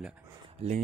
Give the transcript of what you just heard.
അല്ലെങ്കിൽ.